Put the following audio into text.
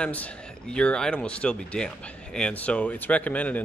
Your item will still be damp, and so it's recommended in